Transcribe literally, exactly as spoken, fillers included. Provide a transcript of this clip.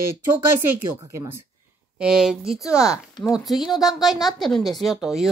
えー、懲戒請求をかけます。えー、実はもう次の段階になってるんですよという。